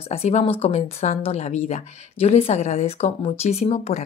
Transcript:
Así vamos comenzando la vida. Yo les agradezco muchísimo por